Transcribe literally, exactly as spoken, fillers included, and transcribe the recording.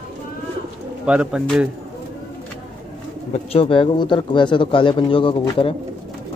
पर पंजे बच्चों पे है कबूतर, वैसे तो काले पंजों का कबूतर है।